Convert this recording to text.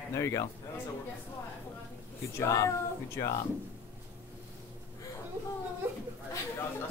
There you go. Good job. Good job.